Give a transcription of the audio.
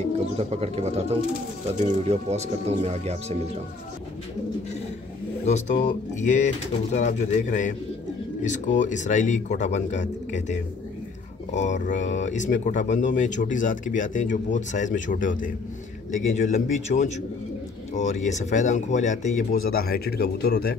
कबूतर पकड़ के बताता हूँ। तो अभी मैं वीडियो पॉज करता हूँ, मैं आगे आपसे मिलता हूँ। दोस्तों ये कबूतर आप जो देख रहे हैं इसको इसराइली कोटाबंद कहते हैं और इसमें कोटाबंदों में छोटी ज़ात के भी आते हैं जो बहुत साइज़ में छोटे होते हैं, लेकिन जो लंबी चोंच और ये सफ़ेद आंखों वाले आते हैं ये बहुत ज़्यादा हाइटेड कबूतर होता है।